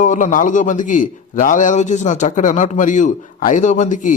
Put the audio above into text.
ఓవర్లో నాలుగో బంతికి రాధా యాదవ్ చేసిన చక్కటి రన్అట్ మరియు ఐదో బంతికి.